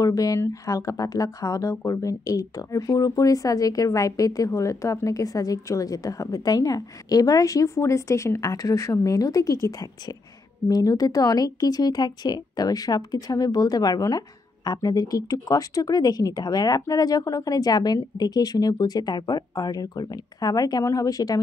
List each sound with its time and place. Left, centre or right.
0.0 s speech: left